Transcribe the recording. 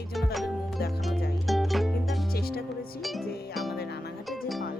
এই জন্য তাদের মুখ দেখানো যায়নি। কিন্তু আমি চেষ্টা করেছি যে আমাদের রানাঘাটে যে পার্লার।